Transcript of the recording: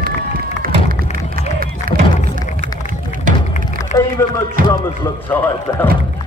Even the drummers look tired now.